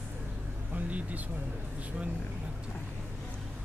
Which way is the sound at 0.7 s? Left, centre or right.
Right.